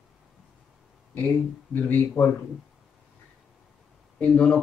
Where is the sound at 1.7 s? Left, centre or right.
Left.